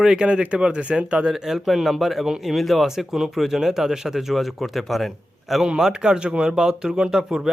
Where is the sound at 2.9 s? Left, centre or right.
Centre.